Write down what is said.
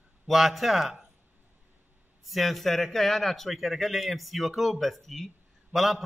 واتە sensor ەکە یان actuator ەکە لە MCU ەکەوە بەستی، بەڵام.